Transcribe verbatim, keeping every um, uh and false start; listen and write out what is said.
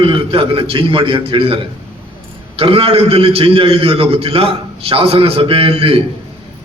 ಇರುತ್ತೆ, ಅದನ್ನ ಚೇಂಜ್ ಮಾಡಿ ಅಂತ ಹೇಳಿದ್ದಾರೆ. ಕರ್ನಾಟಕದಲ್ಲಿ ಚೇಂಜ್ ಆಗಿದೆಯೋ ಎಲ್ಲೋ ಗೊತ್ತಿಲ್ಲ. ಶಾಸನ ಸಭೆಯಲ್ಲಿ.